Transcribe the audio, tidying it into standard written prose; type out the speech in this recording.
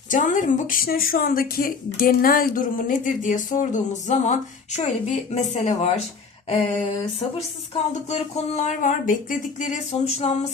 Canlarım, bu kişinin şu andaki genel durumu nedir diye sorduğumuz zaman şöyle bir mesele var. Sabırsız kaldıkları konular var. Bekledikleri sonuçlanması